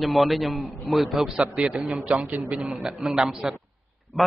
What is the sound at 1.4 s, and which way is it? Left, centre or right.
A man's voice, right.